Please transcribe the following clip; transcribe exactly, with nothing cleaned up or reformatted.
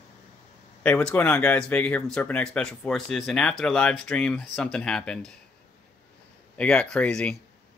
Hey, what's going on, guys? Vega here from Serpent X Special Forces, and after the live stream, something happened. It got crazy.